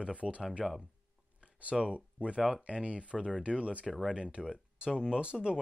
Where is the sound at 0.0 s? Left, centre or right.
Right.